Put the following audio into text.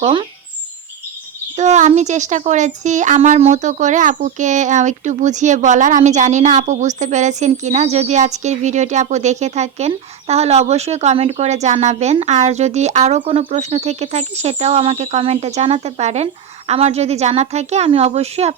তো আমি চেষ্টা করেছি আমার মতো করে আপুকে একটু বুঝিয়ে বলার। আমি জানি না আপু বুঝতে পেরেছেন কিনা। যদি আজকের ভিডিওটি আপু দেখে থাকেন তাহলে অবশ্যই কমেন্ট করে জানাবেন। আর যদি আরও কোনো প্রশ্ন থেকে থাকে সেটাও আমাকে কমেন্টে জানাতে পারেন। আমার যদি জানা থাকে আমি অবশ্যই।